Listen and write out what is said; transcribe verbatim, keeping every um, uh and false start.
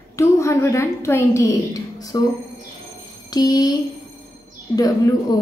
Two hundred and twenty eight. So T W O.